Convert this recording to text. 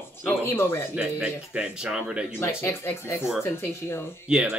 Oh, emo rap. That genre that you mentioned XXXTentacion. Yeah,